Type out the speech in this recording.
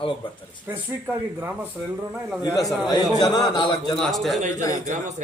ಅವಾಗ ಬರ್ತಾರೆ. ಸ್ಪೆಸಿಫಿಕ್ ಆಗಿ ಗ್ರಾಮಸ್ಥರು ಎಲ್ರೂನಾ ಇಲ್ಲ? ಇಲ್ಲ ಸರ್, ಐದು ಜನ, ನಾಲ್ಕು ಜನ ಅಷ್ಟೇ. ಐದು ಜನ ಗ್ರಾಮಸ್ಥರು.